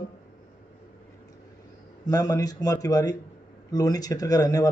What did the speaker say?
मैं मनीष कुमार तिवारी, लोनी क्षेत्र का रहने वाला।